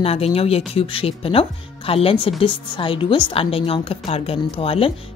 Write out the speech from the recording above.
የምናገኘው የ cube shape ነው። ካለን ስድስት side ውስጥ አንደኛውን ክፍት አድርገን እንተዋለን።